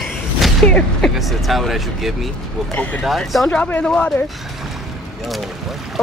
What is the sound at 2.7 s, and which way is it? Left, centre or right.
Speech, left.